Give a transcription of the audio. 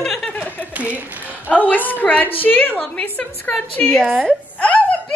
Oh, a scrunchie. I love me some scrunchies. Yes. Oh, a